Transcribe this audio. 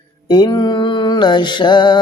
إن.